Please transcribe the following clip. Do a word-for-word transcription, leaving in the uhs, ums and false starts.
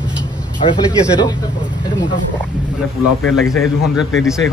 আৰু এইফালে কি আছে এইটো? এইটো মটৰ। এইফালে পোলাও প্লেট লাগিছে। এই দুখন যে প্লেট দিছে।